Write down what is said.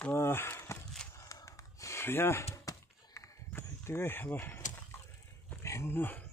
यहाँ यत्तिकै अब हिँड्नु।